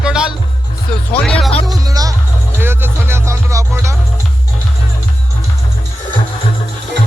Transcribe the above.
Total Sonia. বন্ধুরা, এই হচ্ছে সোনিয়া সাউন্ডের অপারেটর।